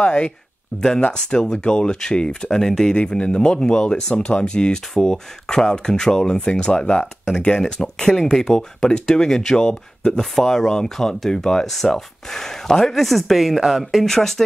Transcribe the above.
Way, then that's still the goal achieved. And indeed, even in the modern world, it's sometimes used for crowd control and things like that. And again, it's not killing people, but it's doing a job that the firearm can't do by itself. I hope this has been interesting.